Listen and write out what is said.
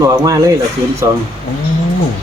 ออกมาเลยล่ะ 02 โอ้